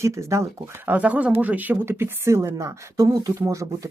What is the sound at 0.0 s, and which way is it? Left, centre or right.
Speech, right.